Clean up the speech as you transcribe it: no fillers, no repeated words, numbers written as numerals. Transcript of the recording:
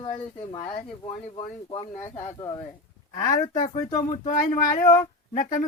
વાળ્યું છે, મારાથી પોણી પોણી કોમ ના થતો હવે. હારું તો કોઈ તો હું તો આઈને વાળ્યો ને તમે.